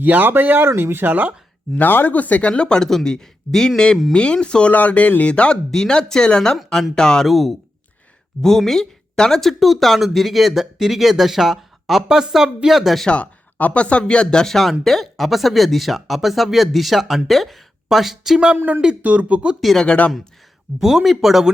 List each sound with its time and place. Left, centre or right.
0.0 s speech: right
1.7 s speech: left; by 4.7 s centre
4.7 s speech: left
5.3 s speech: left
7.3 s a woman's voice: centre
13.1 s a woman's voice: left; by 18.3 s centre
18.5 s speech: right
20.7 s speech: centre